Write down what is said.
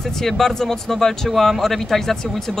Bardzo mocno walczyłam o rewitalizację ulicy